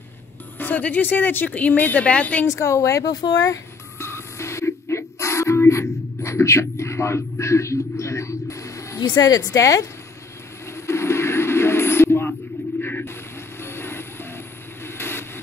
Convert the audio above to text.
So did you say that you made the bad things go away before? You said it's dead?